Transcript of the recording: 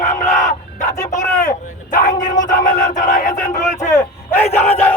আমরা গাজীপুরে জাহাঙ্গীর মোজাম্মেলের যারা এজেন্ট রয়েছে, এই জানাজায়।